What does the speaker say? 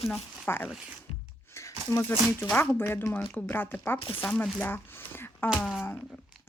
Файлики. Тому зверніть увагу, бо я думаю, яку брати папку саме для